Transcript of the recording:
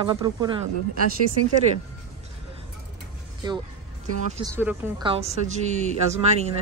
Tava procurando. Achei sem querer. Eu tenho uma fissura com calça de azul marinho, né?